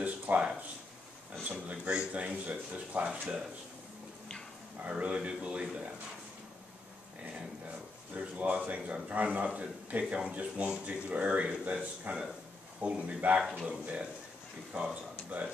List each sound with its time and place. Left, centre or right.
0.3 s speech: right
1.4 s a man's voice: right
3.1 s speech: centre
4.8 s a man's voice: right
8.1 s a man's voice: right
15.3 s a man's voice: right